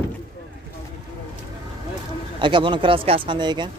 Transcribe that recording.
Aka, buni kraskasi qanday ekan?